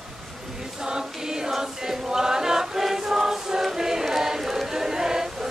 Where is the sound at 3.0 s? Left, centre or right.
Centre.